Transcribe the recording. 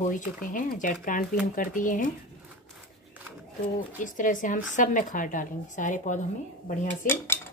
हो ही चुके हैं, जेड प्लांट भी हम कर दिए हैं। तो इस तरह से हम सब में खाद डालेंगे, सारे पौधों में बढ़िया से।